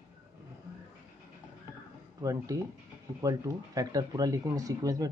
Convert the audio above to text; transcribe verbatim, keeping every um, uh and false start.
Twenty equal to factor पूरा लिखेंगे sequence में।